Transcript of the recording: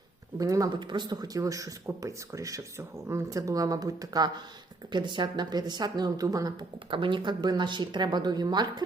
Мені, мабуть, просто хотілося щось купити, скоріше всього. Це була, мабуть, така 50 на 50 необдумана покупка. Мені як би наче й треба нові маркери.